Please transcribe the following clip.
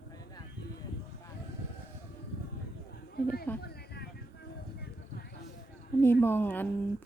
นี่ค่ะ อันนี้มองอัน